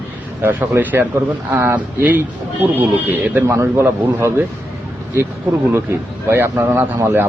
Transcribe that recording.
সকলে শেয়ার করবেন। আর এই কুকুরগুলোকে, এদের মানুষ বলা ভুল হবে, এই কুকুরগুলোকে ভাই আপনারা না থামালে।